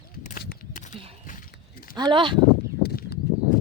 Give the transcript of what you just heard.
હાલો.